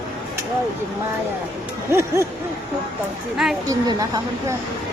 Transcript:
น่ากินอยู่นะคะเพื่อนๆ